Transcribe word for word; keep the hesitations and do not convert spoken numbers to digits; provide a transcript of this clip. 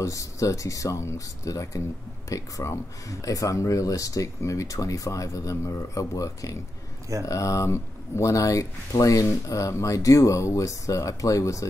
Thirty songs that I can pick from. Mm. If I'm realistic, maybe twenty-five of them are, are working. Yeah. Um, when I play in uh, my duo with, uh, I play with a